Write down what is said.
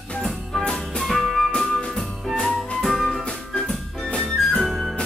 (no speech)